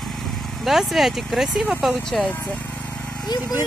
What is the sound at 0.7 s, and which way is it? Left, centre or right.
Speech, centre.